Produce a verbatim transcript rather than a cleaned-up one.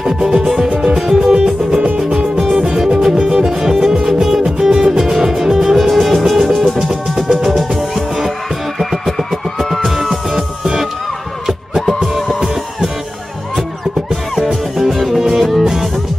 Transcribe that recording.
(no speech)